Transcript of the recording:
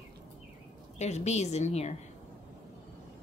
There's bees in here.